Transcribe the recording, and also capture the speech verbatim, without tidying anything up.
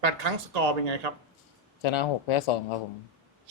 แปดครั้งสกอร์เป็นไงครับ ชนะหกแพ้สองครับผม